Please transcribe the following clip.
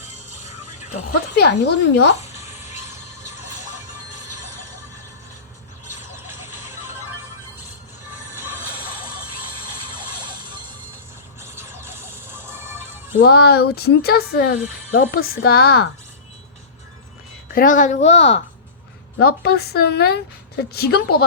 저 허접이 아니거든요? 와, 이거 진짜 세요. 러프스가. 그래가지고, 러프스는 저 지금 뽑아.